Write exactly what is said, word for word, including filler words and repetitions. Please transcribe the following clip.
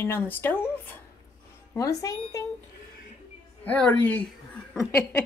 And on the stove. Want to say anything? Howdy.